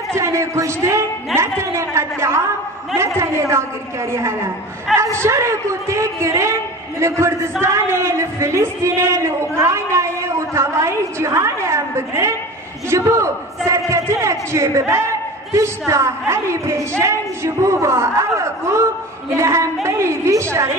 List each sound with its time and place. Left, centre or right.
0.1 s a woman's voice: right
4.9 s a man's voice: centre
5.2 s a woman's voice: right